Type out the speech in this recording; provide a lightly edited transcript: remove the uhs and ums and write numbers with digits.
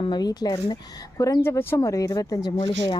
நம்ம வீட்டில் இருந்து குறைஞ்சபட்சம் ஒரு 25 மூலிகை.